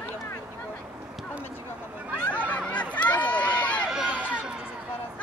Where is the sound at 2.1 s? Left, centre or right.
Left.